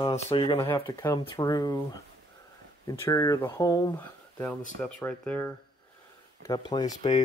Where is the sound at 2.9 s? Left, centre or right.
Centre.